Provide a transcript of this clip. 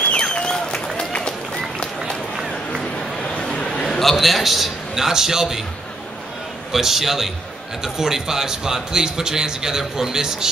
Up next, not Shelby, but Shelly at the 45 spot. Please put your hands together for Miss